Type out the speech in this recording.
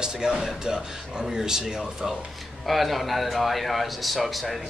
Out that arm of yours, seeing how it felt? No, not at all. You know, I was just so excited to